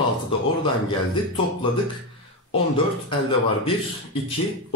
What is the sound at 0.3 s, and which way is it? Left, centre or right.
Speech, centre.